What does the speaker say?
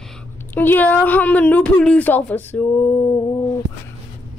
Yeah, I'm the new police officer.